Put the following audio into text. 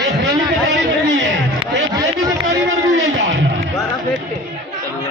اس ریلی تے تاڑی بندی ہے، اس ریلی تے تاڑی بندی ہے یار۔